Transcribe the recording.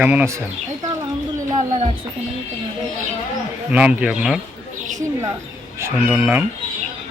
কেমন আছেন? এই তো আলহামদুলিল্লাহ, আল্লাহ রাখছে কোনো মতে ভালো। নাম কি আপনার? সিমলা। সুন্দর নাম।